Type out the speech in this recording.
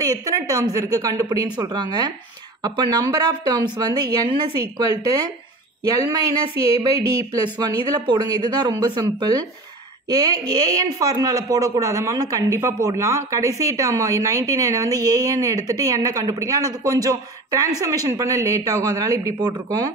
எத்தனை டேர்ம்ஸ் இருக்குது கண்டுபிடின்னு சொல்கிறாங்க. அப்போ number of terms வந்து n is equal to L minus A by D plus 1. இதில் போடுங்க, இதுதான் ரொம்ப சிம்பிள். ஏஎன் ஃபார்முலாவில் போடக்கூடாத மேம்னு கண்டிப்பாக போடலாம். கடைசி டேர்ம் 99 வந்து ஏஎன் எடுத்துகிட்டு என்ன கண்டுபிடிக்கலாம். ஆனால் அது கொஞ்சம் டிரான்ஸ்ஃபர்மேஷன் பண்ண லேட் ஆகும், அதனால் இப்படி போட்டிருக்கோம்.